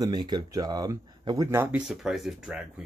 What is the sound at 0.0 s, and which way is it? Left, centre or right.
Speech, centre.